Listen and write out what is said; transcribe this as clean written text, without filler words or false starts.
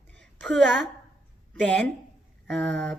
Pua, then.